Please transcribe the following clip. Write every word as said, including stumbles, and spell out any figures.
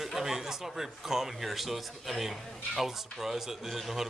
I mean, it's not very common here, so it's, I mean, I wasn't surprised that they didn't know how to.